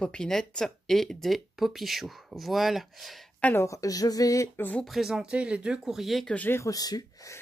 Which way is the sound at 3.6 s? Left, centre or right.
Left.